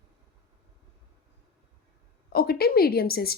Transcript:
ఒకటి medium size.